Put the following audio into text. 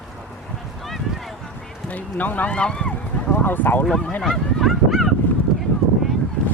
น้องน้องน้องเขาเอาเสาลมให้หน่อย